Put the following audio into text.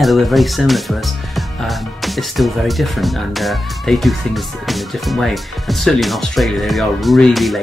They were very similar to us, it's still very different, and they do things in a different way. And certainly in Australia, they are really laid.